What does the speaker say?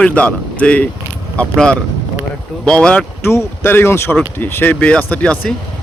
প্রবেশদ্বার যে আপনার বগারহাট টু তেরিগঞ্জ সড়কটি, সেই রাস্তাটি আছি।